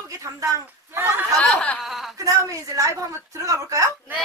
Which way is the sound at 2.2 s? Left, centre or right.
Right.